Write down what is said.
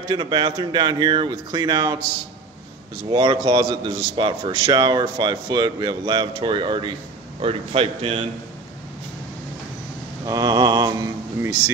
In a bathroom down here with cleanouts. There's a water closet. There's a spot for a shower, 5 foot. We have a lavatory already piped in. Let me see.